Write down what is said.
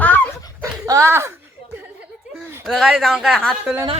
Guys, আমার গায়ে হাত তোলে না।